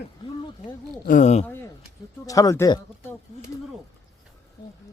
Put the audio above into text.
일로 대고 응. 아예 저쪽으로 차를 대. 나갔다 후진으로.